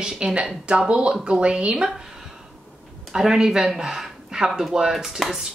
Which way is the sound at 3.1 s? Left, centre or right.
Centre.